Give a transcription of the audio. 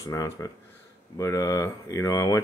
Announcement. But, you know, I want